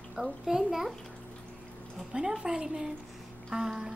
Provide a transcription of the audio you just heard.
Open up. Open up, Riley Man.